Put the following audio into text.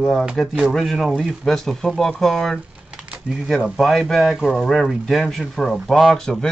Get the original Leaf Best of Football card. You can get a buyback or a rare redemption for a box of